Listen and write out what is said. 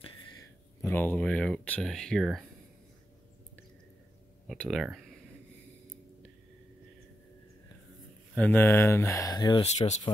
But all the way out to here, out to there. And then the other stress